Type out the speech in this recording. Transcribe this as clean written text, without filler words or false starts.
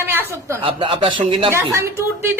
আমি আসক্ত না। আপনার সঙ্গীর নাম কি? আমি ট্যুর দিতে।